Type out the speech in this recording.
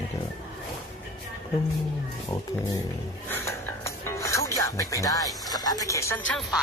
โอเค ทุกอย่างเป็นไปได้กับแอปพลิเคชันช่างไฟ